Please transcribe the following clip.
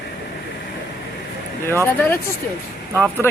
Biz adalet istiyoruz. Haftada.